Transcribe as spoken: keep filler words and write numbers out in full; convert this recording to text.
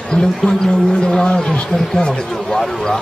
We don't quite know where the water's gonna go.